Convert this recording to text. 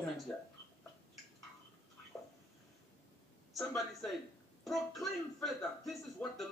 Here. Somebody said, proclaim further, this is what the